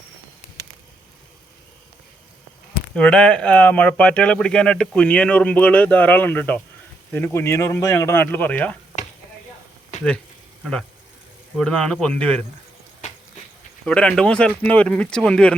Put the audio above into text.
ഇവിടെ മഴപ്പാറ്റകളെ പിടിക്കാനായിട്ട് കുനിയനുറുമ്പുകൾ ധാരാളം ഉണ്ട് കേട്ടോ. ഇതിന് കുനിയനുറുമ്പ് ഞങ്ങളുടെ നാട്ടിൽ പറയാ. ഇതേ കണ്ടാ, ഇവിടുന്നാണ് പൊന്തി വരുന്നത്. ഇവിടെ 2-3 സ്ഥലത്ത് നിന്ന് ഒരുമിച്ച് പൊന്തി വരുന്നത്.